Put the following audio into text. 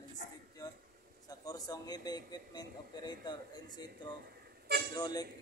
Institute sa kursong Heavy Equipment Operator NC Hydraulic.